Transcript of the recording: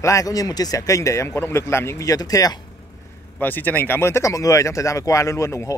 Like cũng như một chia sẻ kênh để em có động lực làm những video tiếp theo. Và xin chân thành cảm ơn tất cả mọi người trong thời gian vừa qua luôn luôn ủng hộ.